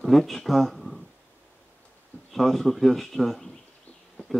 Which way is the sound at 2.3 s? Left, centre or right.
Centre.